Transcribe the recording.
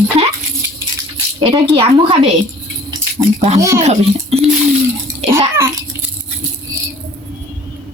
হ্যাঁ, এটা কি আম্মু খাবে? আম্মু খাবে এটা।